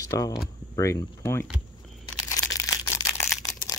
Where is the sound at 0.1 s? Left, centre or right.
Centre.